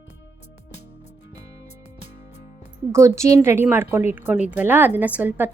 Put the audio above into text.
ಗೊಜ್ಜೇನು ready ಮಾಡ್ಕೊಂಡು ಇಟ್ಕೊಂಡಿದ್ವಲ್ಲ, ಅದನ್ನು ಸ್ವಲ್ಪ.